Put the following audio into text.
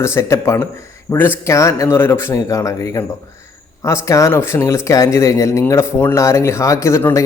ഒരു സെറ്റപ്പാണ്. ഇവിടെ ഒരു സ്കാൻ എന്ന് പറയുന്ന ഓപ്ഷൻ നിങ്ങൾക്ക് കാണാൻ കഴിയും, കണ്ടോ? ആ സ്കാൻ ഓപ്ഷൻ നിങ്ങൾ സ്കാൻ ചെയ്ത് കഴിഞ്ഞാൽ നിങ്ങളുടെ ഫോണിൽ ആരെങ്കിലും ഹാക്ക് ചെയ്തിട്ടുണ്ടെങ്കിൽ.